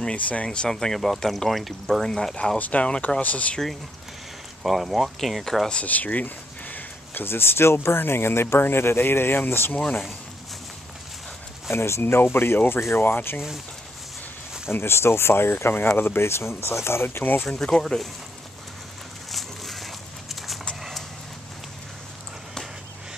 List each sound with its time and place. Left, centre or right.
0.1 s speech: left; by 2.3 s centre
2.6 s speech: left
4.6 s speech: centre
5.9 s a sound: left
7.2 s speech: left
9.8 s speech: left
11.7 s speech: left
12.0 s speech: left
14.7 s speech: left
17.2 s speech: left
17.5 s speech: centre
19.3 s a sound: centre